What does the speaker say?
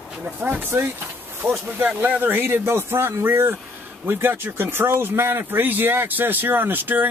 In the front seat, of course, we've got leather heated both front and rear. We've got your controls mounted for easy access here on the steering.